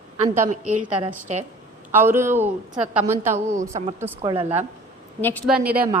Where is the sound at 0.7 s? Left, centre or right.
Right.